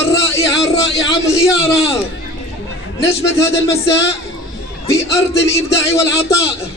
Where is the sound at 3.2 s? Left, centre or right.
Centre.